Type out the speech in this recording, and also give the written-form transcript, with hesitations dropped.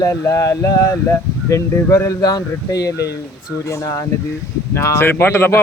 லா லா லா ரெண்டு விரல் தான் ரெட்டை இலை சூரியனானது. சரி, பாட்டு தப்பா.